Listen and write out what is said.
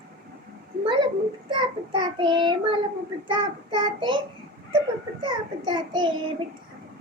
Malam peta peta te, malam peta peta te, peta peta peta te, peta.